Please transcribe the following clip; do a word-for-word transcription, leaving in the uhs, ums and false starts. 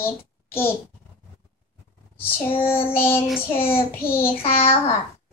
กิจ ชื่อเล่นชื่อพี่ข้าวหอม